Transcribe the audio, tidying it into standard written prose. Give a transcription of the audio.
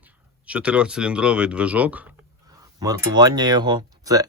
Чотирьохциліндровий движок. Маркування його це.